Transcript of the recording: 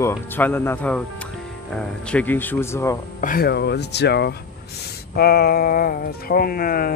我穿了那套trekking shoe 之后，哎呀，我的脚啊痛啊！